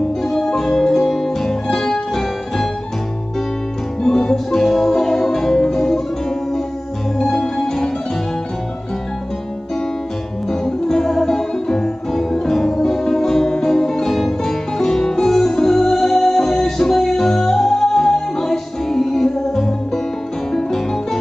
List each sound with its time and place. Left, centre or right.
0.2 s music: centre
4.0 s music: centre
7.2 s music: centre
10.5 s music: centre